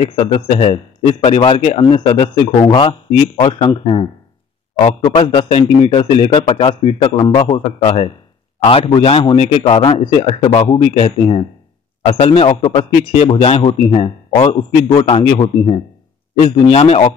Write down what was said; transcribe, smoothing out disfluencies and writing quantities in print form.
एक सदस्य है। इस परिवार के अन्य सदस्य घोंघा, सीप और शंख हैं। ऑक्टोपस 10 सेंटीमीटर से लेकर 50 फीट तक लंबा हो सकता है। 8 भुजाएं होने के कारण इसे अष्टबाहु भी कहते हैं। असल में ऑक्टोपस की 6 भुजाएं होती हैं और उसकी 2 टांगें होती हैं। इस दुनिया में।